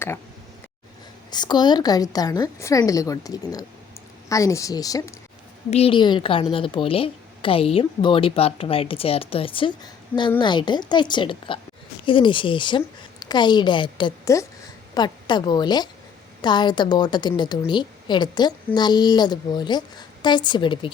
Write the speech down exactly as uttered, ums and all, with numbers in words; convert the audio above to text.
Square കഴുത്താണ് ഫ്രണ്ടിൽ കൊടുത്തിരിക്കുന്നത്. അതിനുശേഷം വീഡിയോയിൽ കാണുന്നത് പോലെ കൈയും ബോഡി പാർട്ടുമായിട്ട് ചേർത്ത് വെച്ച് നന്നായിട്ട് തയ്ച്ചെടുക്കുക. ഇതിന് ശേഷം കൈയുടെ അറ്റത്ത് പട്ട പോലെ താഴത്തെ ബോട്ടത്തിന്റെ തുണി എടുത്ത് നല്ലതുപോലെ തയ്ച്ച് പിടിപ്പിക്കുക.